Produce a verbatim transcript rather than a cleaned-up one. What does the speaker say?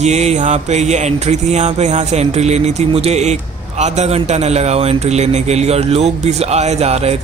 ये यहाँ पे ये एंट्री थी, यहाँ पे यहाँ से एंट्री लेनी थी मुझे। एक आधा घंटा न लगा वो एंट्री लेने के लिए और लोग भी आए जा रहे थे।